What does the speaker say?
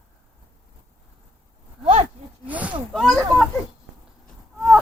뭐야, 진짜 준영이 형. 떨어질 것 같아.